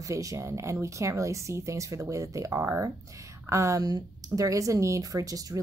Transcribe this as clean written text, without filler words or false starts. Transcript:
vision and we can't really see things for the way that they are. There is a need for just really